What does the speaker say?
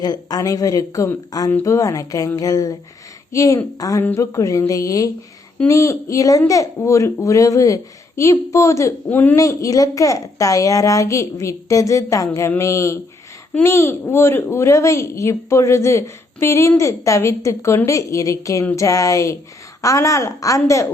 அனைவருக்கும் அன்பு வணக்கங்கள். என் அன்பு குழந்தையே, நீ இழந்த ஒரு உறவு இப்போது உன்னை இழக்க தயாராகி விட்டது தங்கமே. நீ ஒரு உறவை இப்பொழுது பிரிந்து தவித்து கொண்டு இருக்கின்றாய். ஆனால் அந்த